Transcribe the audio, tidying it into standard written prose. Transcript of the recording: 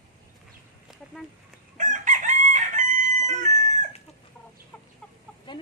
Batman. Batman.